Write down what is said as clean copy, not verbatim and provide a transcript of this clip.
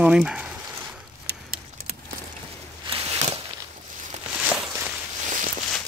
On him.